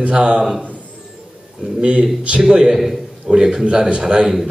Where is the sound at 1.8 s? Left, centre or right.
Right.